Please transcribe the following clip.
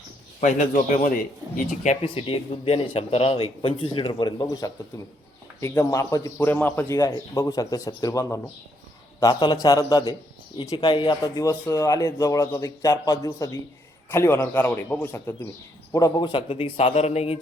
पहिल्या झोप्यामध्ये हिची कॅपॅसिटी एक दूध देण्याची क्षमता राहणार एक 25 लिटरपर्यंत. बघू शकता तुम्ही, एकदम मापाची, पुऱ्या मापाची गाय आहे. बघू शकता शेतकरी बांधवांनो, दाताला चारच दात आहे. हिची काय आता दिवस आले जवळच, आता एक 4-5 दिवसात ही खाली होणार कारवडे. बघू शकता तुम्ही, पुढं बघू शकता ती साधारण एक.